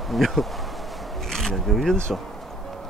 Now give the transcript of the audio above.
いや、余裕でしょ。